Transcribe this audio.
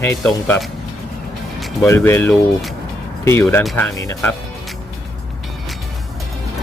ให้ตรงกับ บริเวณรู ที่อยู่ด้านข้างนี้นะครับ